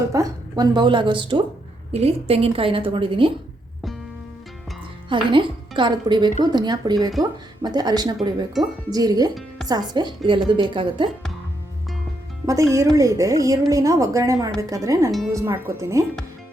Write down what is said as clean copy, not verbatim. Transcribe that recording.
ಸ್ವಲ್ಪ ಒಂದು ಬೌಲ್ ಆಗೋಷ್ಟು ಇಲ್ಲಿ ತೆಂಗಿನಕಾಯಿನ ತೊಗೊಂಡಿದ್ದೀನಿ. ಹಾಗೆಯೇ ಖಾರದ ಪುಡಿ ಬೇಕು, ಧನಿಯಾ ಪುಡಿ ಬೇಕು, ಮತ್ತು ಅರಿಶಿನ ಪುಡಿ ಬೇಕು, ಜೀರಿಗೆ, ಸಾಸಿವೆ ಇದೆಲ್ಲದು ಬೇಕಾಗುತ್ತೆ. ಮತ್ತು ಈರುಳ್ಳಿ ಇದೆ. ಈರುಳ್ಳಿನ ಒಗ್ಗರಣೆ ಮಾಡಬೇಕಾದ್ರೆ ನಾನು ಯೂಸ್ ಮಾಡ್ಕೋತೀನಿ.